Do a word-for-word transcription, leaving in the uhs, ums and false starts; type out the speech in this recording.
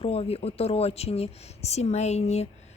Оторочені, сімейні.